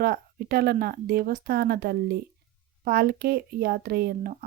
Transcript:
ವಿಠಲನ ದೇವಸ್ಥಾನದಲ್ಲಿ ಪಾಲ್ಕಿ ಯಾತ್ರೆಯನ್ನು.